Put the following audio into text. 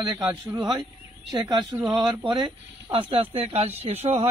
কাজ শুরু হয়। সে কাজ শুরু হওয়ার পরে আস্তে আস্তে কাজ শেষও হয়।